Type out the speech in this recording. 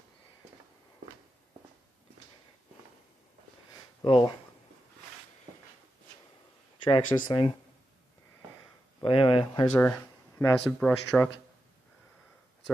Little Traxxas thing. But anyway, there's our massive brush truck. It's